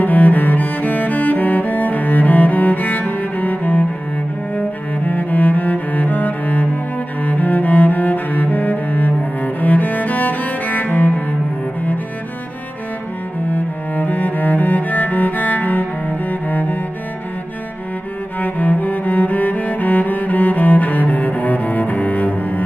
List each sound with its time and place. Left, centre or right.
0.0 s cello: left
13.5 s cello: left
18.4 s cello: left